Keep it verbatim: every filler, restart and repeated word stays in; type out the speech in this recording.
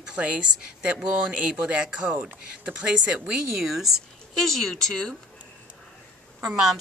Place that will enable that code. The place that we use is YouTube, where Mom